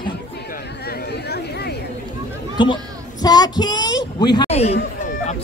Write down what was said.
Come on. Turkey. We have.